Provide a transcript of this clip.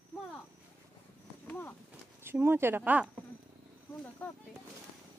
Chỉ mua cho được à? Mua được có.